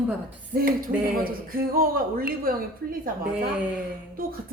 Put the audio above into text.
바바토스. 네, 존 바바토스. 그거가 올리브영에 풀리자마자 또 같은.